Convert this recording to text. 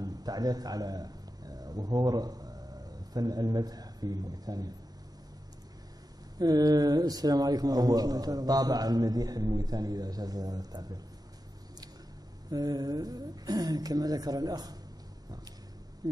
تعليق على ظهور فن المدح في موريتانيا. السلام عليكم ورحمة الله وبركاته. طابع المديح الموريتاني إذا جاز التعبير. كما ذكر الأخ.